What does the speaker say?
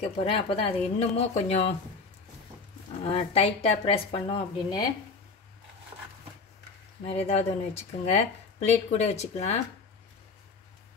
போகிறேன். அப்போ தான் அது இன்னமும் கொஞ்சம் டைட்டாக ப்ரெஸ் பண்ணும் அப்படின்னு. மாதிரி ஏதாவது ஒன்று வச்சுக்கோங்க. பிளேட் கூட வச்சுக்கலாம்.